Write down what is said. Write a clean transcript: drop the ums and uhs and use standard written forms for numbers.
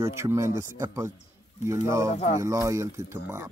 Your tremendous effort, your love, your loyalty to Bob.